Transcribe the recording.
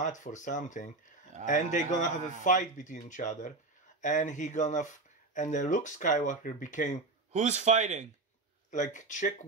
For something, and they're gonna have a fight between each other, and he gonna and then Luke Skywalker became Who's fighting? Like chick.